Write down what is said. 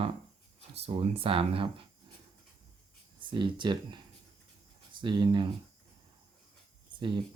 03นะครับ 47 41 4